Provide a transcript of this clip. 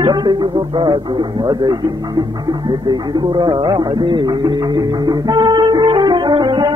Naftaydii horqaado aday midaydii ku raacdee.